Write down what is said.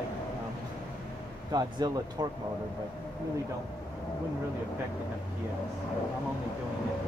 Godzilla torque motor, but really wouldn't really affect the FPS. I'm only doing it.